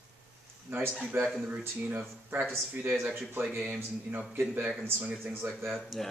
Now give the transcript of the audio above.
Nice to be back in the routine of practice a few days, actually play games, and, you know, getting back in the swing of things like that. Yeah,